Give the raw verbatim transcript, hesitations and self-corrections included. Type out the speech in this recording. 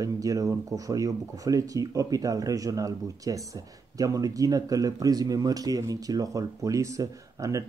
Bañ jële woon ko fa, yóbbu ko fële ci hôpital régional bu Thiès. Jamono ji nag, le présumé meurtrier mi ngi ci loxol police.